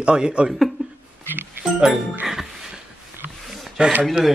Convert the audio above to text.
아, 예, 아유. 제가 자기 전에.